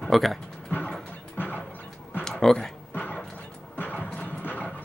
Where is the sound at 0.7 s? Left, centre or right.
Left.